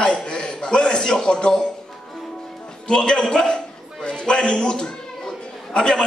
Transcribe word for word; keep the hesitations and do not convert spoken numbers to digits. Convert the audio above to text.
Wewe sio kondoo. Tuongee ukweli. Wewe ni mtu. Ambia.